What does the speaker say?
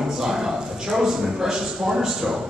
Zion, a chosen and precious cornerstone,